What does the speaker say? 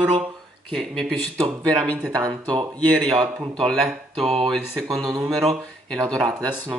Che mi è piaciuto veramente tanto. Ieri ho appunto letto il secondo numero e l'ho adorato. Adesso non